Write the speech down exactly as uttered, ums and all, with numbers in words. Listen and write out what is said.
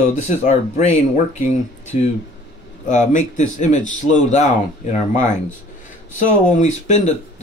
So this is our brain working to uh, make this image slow down in our minds. So when we spin the